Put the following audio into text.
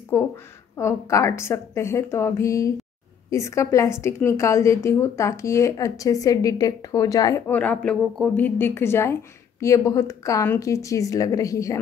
इसको काट सकते हैं। तो अभी इसका प्लास्टिक निकाल देती हूँ ताकि ये अच्छे से डिटेक्ट हो जाए और आप लोगों को भी दिख जाए। ये बहुत काम की चीज़ लग रही है।